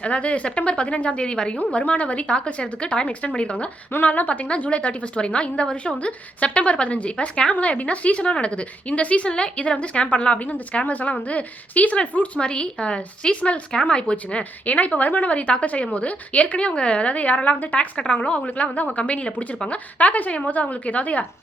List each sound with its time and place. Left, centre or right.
0.0 s a woman's voice: left